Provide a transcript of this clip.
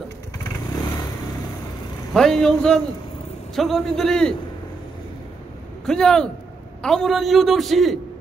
화행용산 철거민들이 그냥 아무런 이유도 없이